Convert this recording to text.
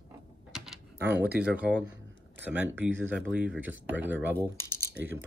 I don't know what these are called. Cement pieces, I believe, or just regular rubble that you can